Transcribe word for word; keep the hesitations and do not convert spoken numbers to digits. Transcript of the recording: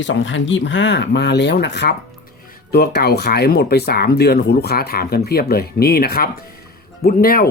สองพันยี่สิบห้า มาแล้วนะครับ ตัวเก่าขายหมดไป สาม เดือนโหลูกค้าถามกันเพียบเลยนี่นะครับ Bushnell.